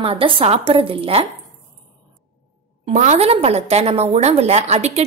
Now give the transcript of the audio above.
அதை சாப்பிட்றதில்ல. மாதுளம்பழத்தை நம்ம உணவுல அடிக்கடி